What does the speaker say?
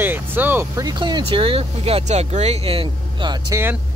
So pretty clean interior. We got gray and tan.